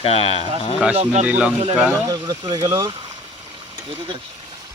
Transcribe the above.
কাশ্মীরি লঙ্কা। চলে গেল।